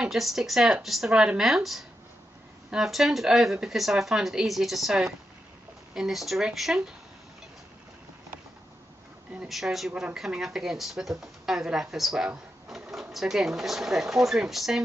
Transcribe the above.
It just sticks out just the right amount, and I've turned it over because I find it easier to sew in this direction, and it shows you what I'm coming up against with the overlap as well. So again, just with that 1/4 inch seam.